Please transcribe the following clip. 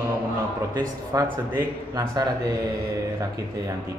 Un protest față de lansarea de rachete anti.